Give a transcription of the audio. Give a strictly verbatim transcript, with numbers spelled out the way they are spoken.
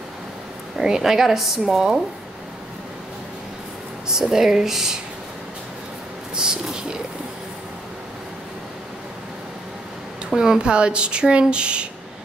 All right, and I got a small. So there's, let's see here, twenty-one Pilots Trench.